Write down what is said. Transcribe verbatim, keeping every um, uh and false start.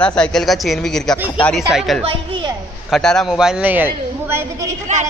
Cycle का chain भी गिर गया, खटारी साइकिल। मोबाइल भी है। खटारा मोबाइल नहीं है। मोबाइल भी तेरी खटारा।